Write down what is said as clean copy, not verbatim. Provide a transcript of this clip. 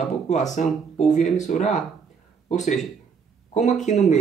Da população ouve a emissora A. Ou seja, como aqui no meio